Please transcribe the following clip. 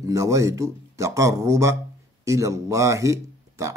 Nawaytu taqarruba ila Allahi.